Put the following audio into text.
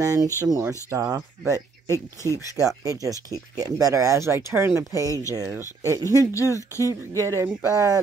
Then some more stuff, but it just keeps getting better. As I turn the pages, it just keeps getting better.